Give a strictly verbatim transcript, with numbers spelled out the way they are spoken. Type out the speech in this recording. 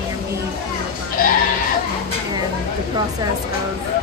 Are made from the vine, and the process of.